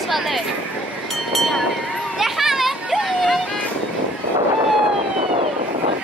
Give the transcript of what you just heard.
Is wel leuk. Ja. Daar gaan we. Doei!